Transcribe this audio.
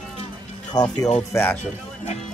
Coffee old fashioned.